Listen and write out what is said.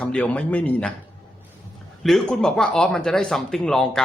คำเดียวไม่มีนะ หรือคุณบอกว่าอ๋อมันจะได้ something wrong.